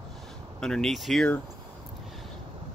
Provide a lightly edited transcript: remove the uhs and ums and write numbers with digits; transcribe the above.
Underneath here.